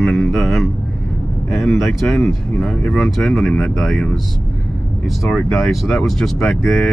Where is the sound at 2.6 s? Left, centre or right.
Left.